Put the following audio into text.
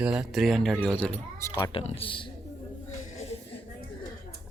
కదా 300 యోధులు స్పార్టన్స్.